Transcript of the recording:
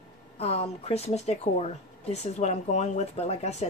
Christmas decor. This is what I'm going with, but like I said,